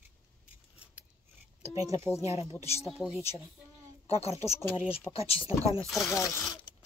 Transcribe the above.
Опять на полдня работаю, сейчас на полвечера. Пока картошку нарежу, пока чеснока настрогаю.